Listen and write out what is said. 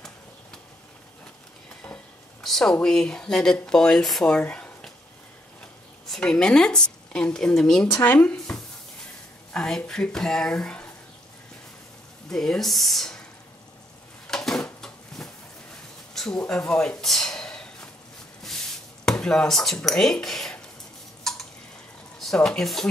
So we let it boil for 3 minutes, and in the meantime I prepare this to avoid the glass to break. So if we